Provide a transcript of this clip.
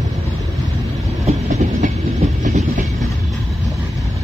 (no speech)